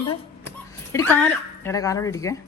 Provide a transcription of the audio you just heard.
എടി കാല്, എടാ കാലോട് ഇടിക്കേ.